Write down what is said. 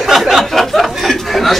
Nasz